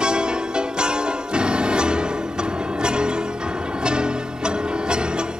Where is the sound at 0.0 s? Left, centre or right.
Right.